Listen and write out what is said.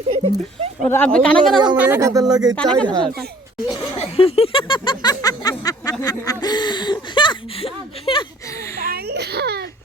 ওর আপনি কানা কানা। আমার এক হাতের লগে চার হাত।